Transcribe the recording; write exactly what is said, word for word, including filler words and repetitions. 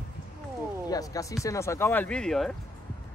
Hostias, casi se nos acaba el vídeo, ¿eh?